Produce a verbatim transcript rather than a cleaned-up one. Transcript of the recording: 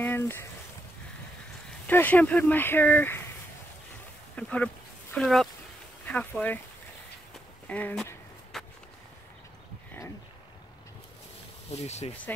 And dry shampooed my hair and put it, put it up halfway, and and What do you see?